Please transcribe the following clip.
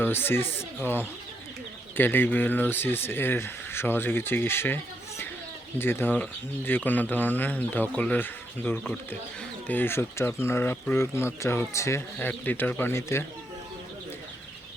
ও ক্যালিবেলোসিস এর সহযোগী চিকিৎসায় যে কোনো ধরনের ধকলের দূর করতে। তো এই ওষুধটা আপনারা প্রয়োগ মাত্রা হচ্ছে 1 লিটার পানিতে।